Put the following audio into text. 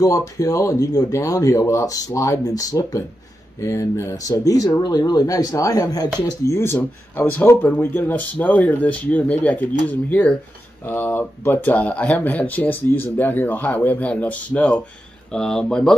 Go uphill and you can go downhill without sliding and slipping. And so these are really, really nice. Now, I haven't had a chance to use them. I was hoping we'd get enough snow here this year. Maybe I could use them here. But I haven't had a chance to use them down here in Ohio. We haven't had enough snow. My mother